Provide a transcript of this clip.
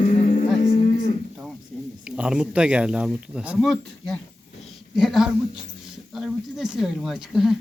Ay, seni de seveyim. Tamam, seni de seveyim. Armut da geldi. Armut'u da. Armut gel. Gel Armut. Armut'u da severim açık.